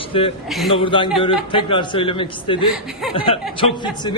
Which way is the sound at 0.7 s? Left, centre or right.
Centre.